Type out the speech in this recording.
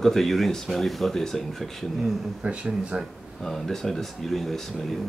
Because the urine is smelly because there is an infection. Infection inside. That's why the urine is very smelly.